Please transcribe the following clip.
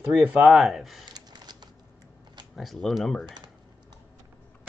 3 of 5. Nice low numbered.